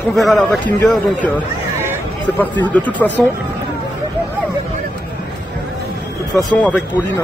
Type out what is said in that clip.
On verra la Wakinger, donc c'est parti. De toute façon, avec Pauline,